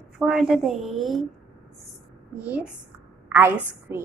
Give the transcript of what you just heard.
For the day is ice cream.